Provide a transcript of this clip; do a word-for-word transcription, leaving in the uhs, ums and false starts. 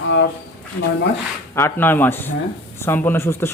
আট নয় মাস। আট নয় মাস। হ্যাঁ। সম্পূর্ণ সুস্থ।